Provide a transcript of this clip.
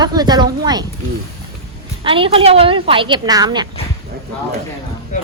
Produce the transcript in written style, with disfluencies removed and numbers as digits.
ก็คือจะลงห้วย อันนี้เขาเรียกว่าเป็นฝายเก็บน้ำเนี่ย